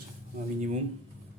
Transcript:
Na minimum.